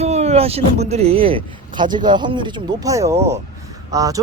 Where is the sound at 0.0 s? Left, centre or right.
Right.